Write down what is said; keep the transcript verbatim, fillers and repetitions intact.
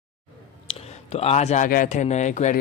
तो आज आ गए थे नए एक्वेरियम।